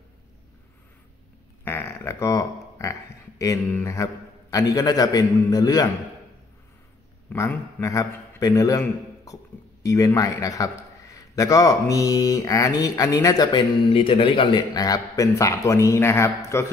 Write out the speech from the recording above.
แล้วก็N นะครับ อันนี้ก็น่าจะเป็นเนื้อเรื่อง มั้งนะครับ เป็นเนื้อเรื่อง อีเวนต์ใหม่นะครับ แล้วก็มีอันนี้น่าจะเป็น Legendary Gauntlet นะครับ เป็น 3 ตัวนี้นะครับก็คือ